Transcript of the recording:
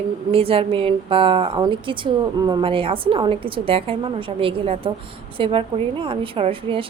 Measurement বা অনেক কিছু মানে আছে না, অনেক কিছু দেখায় মানুষ, আমি এগুলো এত ফেভার করি না। আমি সরাসরি।